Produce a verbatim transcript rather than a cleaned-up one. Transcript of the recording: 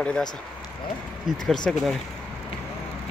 داسہ ہیت کرسک داڑے۔